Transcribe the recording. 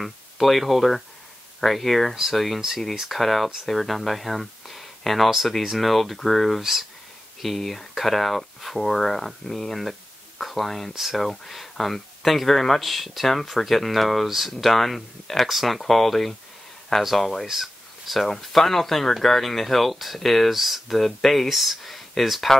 blade holder right here, so you can see these cutouts, they were done by him, and also these milled grooves he cut out for me and the client. So thank you very much, Tim, for getting those done. Excellent quality as always. So final thing regarding the hilt is the base is powdered.